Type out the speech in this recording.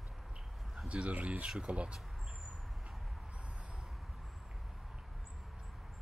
Здесь даже есть шоколад.